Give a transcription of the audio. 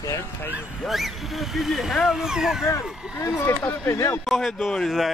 Tudo aqui de ré olhando pro Romero. Corredores aí.